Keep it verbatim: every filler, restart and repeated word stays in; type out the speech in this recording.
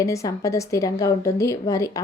సంపద స్థిరంగా ఉంటుంది. వారి.